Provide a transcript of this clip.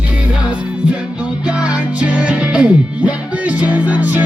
Raz ze mną tańczy, jakby się zatrzymał.